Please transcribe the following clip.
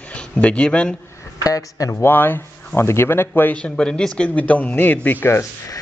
The given x and y on the given equation, but in this case we don't need, because